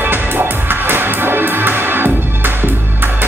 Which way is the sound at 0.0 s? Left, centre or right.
Right.